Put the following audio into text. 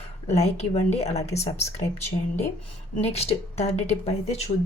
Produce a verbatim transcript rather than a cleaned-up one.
Like ఇవ్వండి, అలాగే subscribe చేయండి. Next third tip అయితే చూద్దాం.